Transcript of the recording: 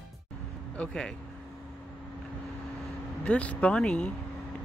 Okay. This bunny